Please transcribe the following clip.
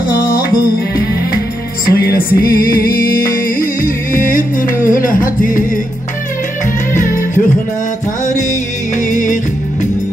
Söylesin rülhati köhne tarih.